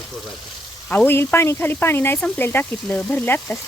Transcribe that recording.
अहो येईल पाणी खाली, पाणी नाही संपलेलं टाकीतलं, भरले आत्ताच.